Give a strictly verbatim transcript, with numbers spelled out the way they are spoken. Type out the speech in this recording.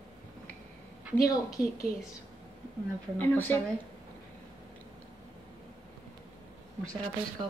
Digue-ho, qui, qui és? No, però no, pot No sé. Saber. Montserrat Escau.